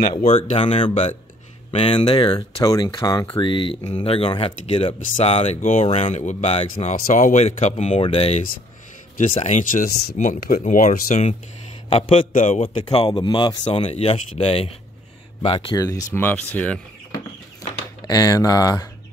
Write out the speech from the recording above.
That work down there, but man, they're toting concrete and they're gonna have to get up beside it, go around it with bags and all. So I'll wait a couple more days. Just anxious, wanting to put in the water soon. I put the what they call the muffs on it yesterday back here, these muffs here. And